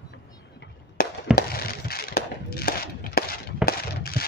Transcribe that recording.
(no speech)